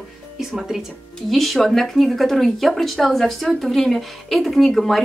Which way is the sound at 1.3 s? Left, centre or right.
Centre.